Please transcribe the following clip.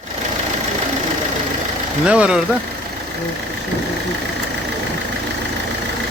Ne var orada?